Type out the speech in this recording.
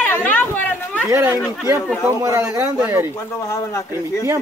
Bravo era nomás. Viera en mis tiempos cómo era de grande, Eric. ¿Cuándo bajaban las crecientes?